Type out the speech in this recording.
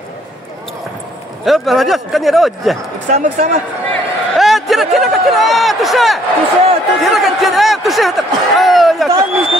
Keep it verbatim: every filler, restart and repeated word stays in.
Э, молодец, канера одже. Сама, сама. Э, тира, тира, тира, туше. Туше, туше. Тира, тира, туше. Э, я.